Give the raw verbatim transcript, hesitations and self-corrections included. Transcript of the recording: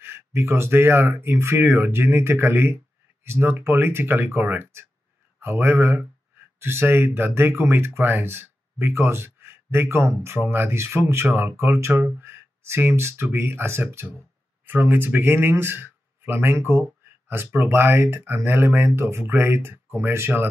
because they are inferior genetically is not politically correct. However, to say that they commit crimes because they come from a dysfunctional culture seems to be acceptable. From its beginnings, flamenco has provided an element of great commercial.